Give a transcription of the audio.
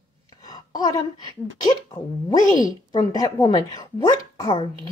Autumn, get away from that woman. What are